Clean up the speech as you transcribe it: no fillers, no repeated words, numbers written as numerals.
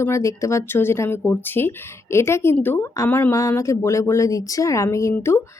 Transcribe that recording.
তোমরা দেখতে পাচ্ছ যেটা আমি করছি, এটা কিন্তু আমার মা আমাকে বলে বলে দিচ্ছে, আর আমি কিন্তু